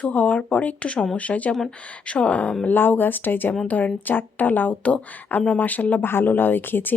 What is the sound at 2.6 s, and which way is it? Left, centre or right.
Speech, left.